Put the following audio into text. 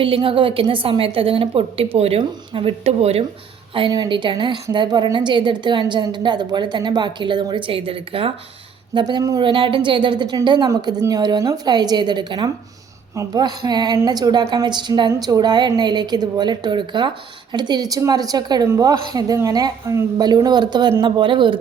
ഫില്ലിങ്ങൊക്കെ വെക്കുന്ന സമയത്ത് അതിങ്ങനെ പൊട്ടിപ്പോരും, വിട്ടുപോരും. അതിന് വേണ്ടിയിട്ടാണ്. എന്തായാലും ഒരെണ്ണം ചെയ്തെടുത്ത് കാണിച്ചു തന്നിട്ടുണ്ട്. അതുപോലെ തന്നെ ബാക്കിയുള്ളതും കൂടി ചെയ്തെടുക്കുക. ഇതപ്പോൾ ഞാൻ മുഴുവനായിട്ടും ചെയ്തെടുത്തിട്ടുണ്ട്. നമുക്കിത് ഇനി ഓരോന്നും ഫ്രൈ ചെയ്തെടുക്കണം. അപ്പോൾ എണ്ണ ചൂടാക്കാൻ വെച്ചിട്ടുണ്ടായിരുന്നു. ചൂടായ എണ്ണയിലേക്ക് ഇതുപോലെ ഇട്ട് കൊടുക്കുക. എന്നിട്ട് തിരിച്ചും മറിച്ചൊക്കെ ഇടുമ്പോൾ ഇതിങ്ങനെ ബലൂണ് വീർത്ത് വരുന്ന പോലെ വീർത്ത്.